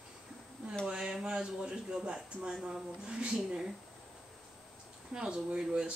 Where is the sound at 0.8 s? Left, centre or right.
Centre.